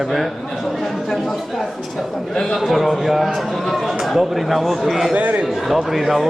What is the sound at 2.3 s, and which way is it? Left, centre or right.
Speech, centre.